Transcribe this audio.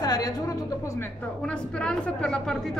Seria, giuro, tu dopo smetto. Una speranza per la partita.